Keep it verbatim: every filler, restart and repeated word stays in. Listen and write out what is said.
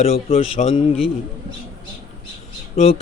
প্রসঙ্গে।